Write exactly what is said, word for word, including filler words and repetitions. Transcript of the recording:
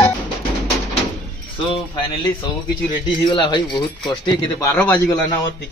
Show finally ସବୁ କିଛି ready ହେଇଗଲା ଭାଇ, ବହୁତ କଷ୍ଟେ। କେତେ ବାର ବାଜିଗଲା ନା ଆମର।